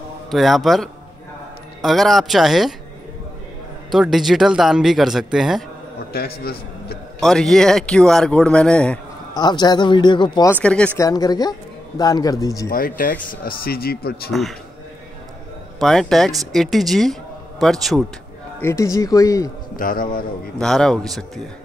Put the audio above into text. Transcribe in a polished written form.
तो यहाँ पर अगर आप चाहे तो डिजिटल दान भी कर सकते हैं। और टैक्स बस। और ये है QR code, मैंने आप चाहे तो वीडियो को पॉज करके स्कैन करके दान कर दीजिए। पाई टैक्स 80G पर छूट। पाई टैक्स 80G पर छूट। 80G कोई धारा वारा होगी, धारा होगी सकती है।